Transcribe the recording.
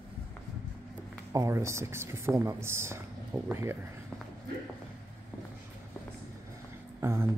RS6 Performance over here. And